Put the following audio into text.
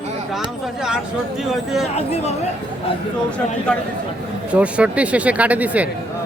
দাম আছে 68 হইতে 64 কাটে দিচ্ছি। 64 শেষে কাটে দিছেন।